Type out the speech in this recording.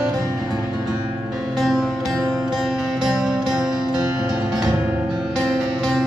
(no speech)